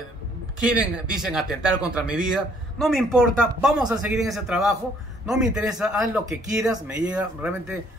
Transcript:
Quieren, dicen, atentar contra mi vida. No me importa, vamos a seguir en ese trabajo. No me interesa, haz lo que quieras. Me llega realmente.